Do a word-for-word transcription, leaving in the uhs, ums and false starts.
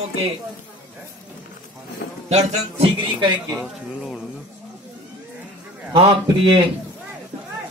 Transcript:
के दर्शन शीघ्र ही करेंगे। हाँ प्रिय।